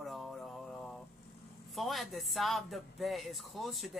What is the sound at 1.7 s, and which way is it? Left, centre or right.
Speech, centre.